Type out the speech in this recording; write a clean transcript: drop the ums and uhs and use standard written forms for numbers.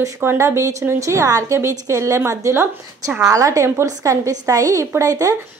Rushikonda beach నుంచి RK బీచ్కి వెళ్ళే మధ్యలో చాలా టెంపుల్స్ కనిపిస్తాయి. ఇప్పుడైతే